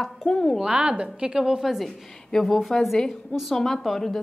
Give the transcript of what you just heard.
Acumulada, o que que eu vou fazer? Eu vou fazer o somatório das